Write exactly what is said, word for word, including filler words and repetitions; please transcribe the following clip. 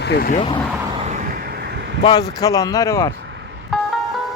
Yazıyor. Bazı kalanlar var.